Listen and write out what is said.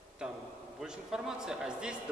Там больше информации, а здесь.